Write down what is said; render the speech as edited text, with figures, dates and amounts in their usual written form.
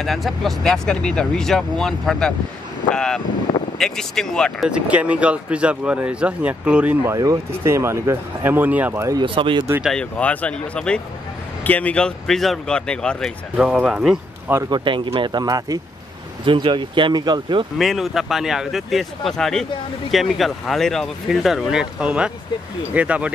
जान्छ, plus that's gonna be the reserve one for the existing water. यो चाहिँ chemical preserve गर्ने रहेछ। यहाँ क्लोरिन भयो, त्यस्तै भनेको एमोनिया भयो, यो सबै यो दुईवटा यो घर छ नि, यो सबै केमिकल प्रिजर्भ गर्ने घर रहेछ। र अब हामी अर्को ट्याङ्कीमा यता माथि जुन चाहिँ अघि केमिकल थियो, मेन उता पानी आएको थियो, त्यस पछाडि केमिकल हालेर अब फिल्टर हुने ठाउँमा यतापट्टि।